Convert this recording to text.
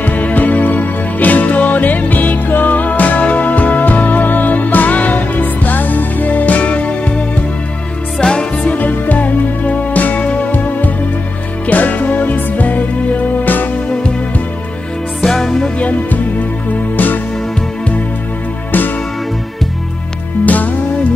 Il tuo nemico, mani stanche, sazie del tempo, che al tuo risveglio sanno di antico. Mani.